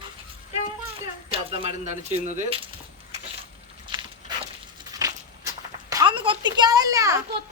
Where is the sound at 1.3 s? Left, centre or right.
Centre.